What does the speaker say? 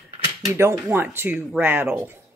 You don't want to rattle.